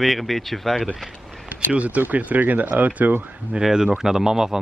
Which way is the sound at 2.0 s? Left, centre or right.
Right.